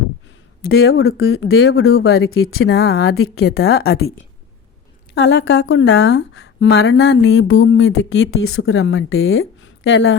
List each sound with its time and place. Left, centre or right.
0.7 s speech: left
2.3 s speech: left
5.1 s a woman's voice: left